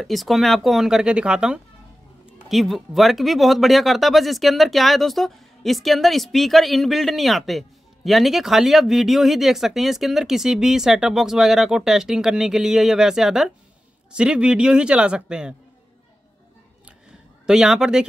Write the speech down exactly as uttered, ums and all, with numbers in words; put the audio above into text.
इसको मैं आपको ऑन करके दिखाता हूँ कि वर्क भी बहुत बढ़िया करता है। बस इसके अंदर क्या है दोस्तों, इसके अंदर स्पीकर इनबिल्ड नहीं आते, यानी कि खाली आप वीडियो ही देख सकते हैं। इसके अंदर किसी भी सेटअप बॉक्स वगैरह को टेस्टिंग करने के लिए या वैसे अदर सिर्फ वीडियो ही चला सकते हैं। तो यहाँ पर देखिए।